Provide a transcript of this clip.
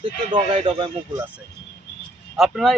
প্রত্যেকটা ডগায় ডগায় মুকুল আছে। আপনারা।